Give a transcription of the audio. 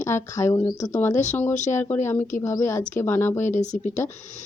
আর খাইও নি। তো তোমাদের সঙ্গেও শেয়ার করি আমি কিভাবে আজকে বানাবো এই রেসিপিটা।